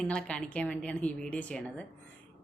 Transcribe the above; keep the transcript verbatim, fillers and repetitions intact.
നിങ്ങളെ കാണിക്കാൻ വേണ്ടിയാണ് ഈ വീഡിയോ ചെയ്യണത്.